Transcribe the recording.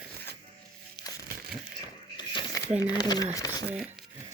Fenerbahçe.